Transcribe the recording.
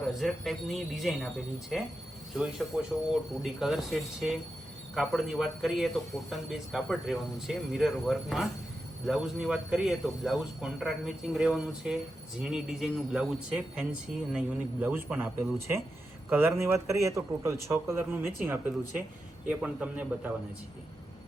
અજરક ટાઈપની ડિઝાઇન આપેલી છે, જોઈ શકો છો. 2D colour set છે. કાપડની વાત કરીએ તો કોટન બેઝ કાપડ રહેવાનું છે મિરર વર્કમાં. બ્લાઉઝની વાત કરીએ તો blouse contrast matching રહેવાનું છે. ઝીણી ડિઝાઇનનું બ્લાઉઝ છે, ફેન્સી અને યુનિક બ્લાઉઝ પણ આપેલું છે. કલરની વાત કરીએ તો ટોટલ છ કલરનું મેચિંગ આપેલું છે, એ પણ તમને બતાવવાના છીએ.